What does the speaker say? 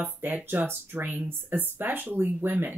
That just drains, especially women.